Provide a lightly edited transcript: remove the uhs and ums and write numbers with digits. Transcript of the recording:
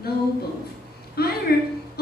Lobov. However,